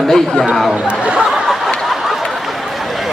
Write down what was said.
ได้อีกยาว